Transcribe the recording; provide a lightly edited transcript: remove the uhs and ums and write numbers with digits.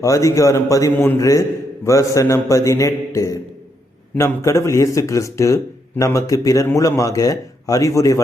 அதிகாரம் 13, வசனம் 18. நம் கடவுள் இயேசு கிறிஸ்து நமக்கு பிறர் மூலமாக அறிவுரை.